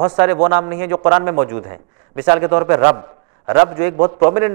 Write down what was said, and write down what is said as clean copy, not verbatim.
बहुत सारे वो नाम नहीं हैं जो कुरान में मौजूद हैं। मिसाल के तौर पर रब, रब जो एक बहुत प्रोमिनेंट।